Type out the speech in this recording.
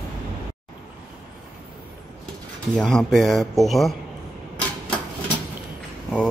यहाँ पे है पोहा।